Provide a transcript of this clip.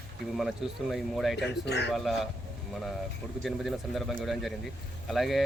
ఇవి మనం చూస్తున్న ఈ 3 ఐటమ్స్ వాళ్ళ మన కొడుకు జన్మదిన సందర్భంగా ఇవ్వడం జరిగింది. అలాగే.